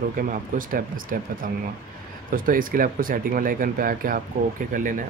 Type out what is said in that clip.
करोगे मैं आपको step by step बताऊंगा। दोस्तों इसके लिए आपको सेटिंग वाले आइकन पे आके आपको ओके कर लेना है।